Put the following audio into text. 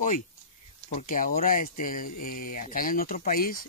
Hoy, porque ahora acá en nuestro país.